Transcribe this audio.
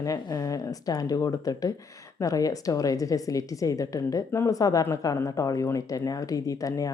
Stand കൊടുത്തിട്ട് നിറയെ storage facility ചെയ്തിട്ടുണ്ട്. നമ്മൾ സാധാരണ കാണുന്ന ടോൾ യൂണിറ്റ് തന്നെ ആ രീതിയിൽ തന്നെയാണ്.